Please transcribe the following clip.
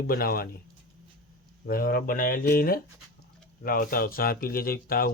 બનાવવાની. વ્યવહાર બનાવી લઈને લાવતા ચા પી લેજે તાવ.